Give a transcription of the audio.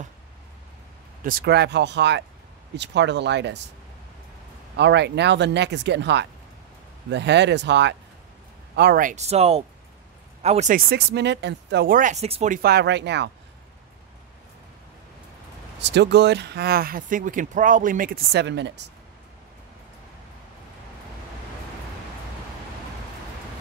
Describe how hot each part of the light is. All right, now the neck is getting hot. The head is hot. All right, so I would say 6 minutes, and we're at 6:45 right now. Still good. I think we can probably make it to 7 minutes.